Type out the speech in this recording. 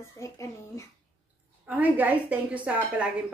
Kasi kanina. Okay guys, thank you sa palaging